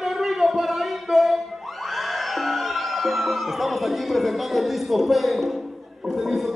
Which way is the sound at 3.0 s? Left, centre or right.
Centre.